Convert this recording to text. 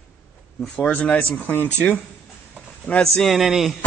And the floors are nice and clean too. I'm not seeing any